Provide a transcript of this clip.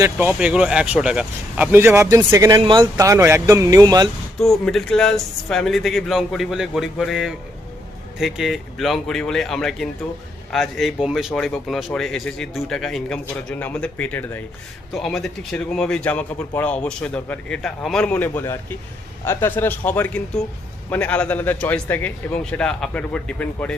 Top এগুলো 100 টাকা। আপনি যে ভাবছেন সেকেন্ড হ্যান্ড মাল তা নয়, একদম নিউ মাল। তো middle class family থেকে বিলং করি বলে, গরিব ঘরে থেকে বিলং করি বলে আমরা কিন্তু আজ এই বোম্বে শহরে বা পুনা শহরে এসেছি 2 টাকা ইনকাম করার জন্য, আমাদের পেটের দায়ে। তো আমাদের ঠিক সেরকমভাবেই জামা কাপড় পরা অবশ্যই দরকার, এটা আমার মনে বলে আর কি। আর তাছাড়া সবার কিন্তু মানে আলাদা আলাদা চয়েস থাকে এবং সেটা আপনার উপর ডিপেন্ড করে।